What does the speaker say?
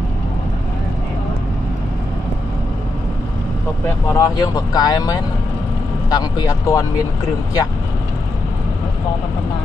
ពពកបរោះយើងបកែមែនតាំងពីអត់ទាន់មានគ្រឿងចាក់។